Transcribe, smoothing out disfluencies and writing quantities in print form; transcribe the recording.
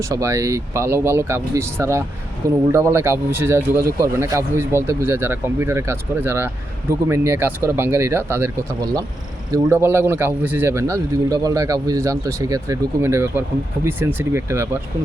সবাই ভালো ভালো কাপ অফিস ছাড়া কোনো উল্টাপাল্টা কাপ অফিসে যা যোগাযোগ করবে না। কাপ অফিস বলতে বোঝায় যারা কম্পিউটারে কাজ করে, যারা ডকুমেন্ট নিয়ে কাজ করে বাঙালিরা, তাদের কথা বললাম যে উল্টাপাল্টা কোনো কাপ অফিসে যাবেন না। যদি উল্টাপাল্টা কাপ অফিসে যান তো সেক্ষেত্রে ডকুমেন্টের ব্যাপার খুবই সেন্সিটিভ একটা ব্যাপার, কোনো